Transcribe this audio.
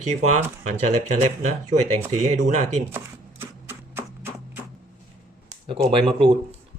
ชี้ฟ้าหั่นฉลับฉลับนะช่วยแต่งสีให้ดูน่ากิน แล้วก็ใบมะกรูด